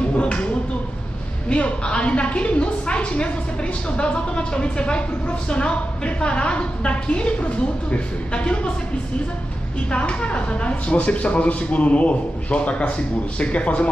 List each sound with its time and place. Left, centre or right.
0.1 s a sound: left
1.5 s a woman's voice: left
9.8 s a woman's voice: left